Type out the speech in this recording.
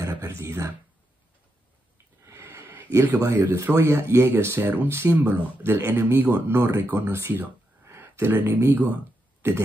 Perdida. Y el caballo de Troya llega a ser un símbolo del enemigo no reconocido, del enemigo de